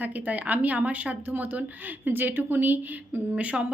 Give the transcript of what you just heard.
থাকে। তাই আমি আমার সাধ্য মতন যেটুকুনি সম্ভব।